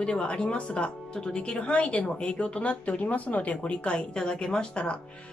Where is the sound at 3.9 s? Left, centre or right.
Centre.